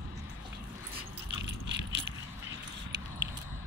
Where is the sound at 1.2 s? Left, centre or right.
Right.